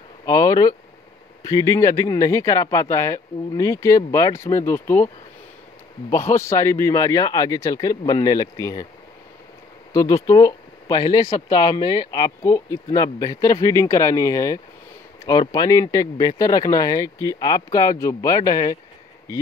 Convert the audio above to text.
और फीडिंग अधिक नहीं करा पाता है, उन्हीं के बर्ड्स में दोस्तों बहुत सारी बीमारियां आगे चलकर बनने लगती हैं। तो दोस्तों पहले सप्ताह में आपको इतना बेहतर फीडिंग करानी है और पानी इंटेक बेहतर रखना है कि आपका जो बर्ड है।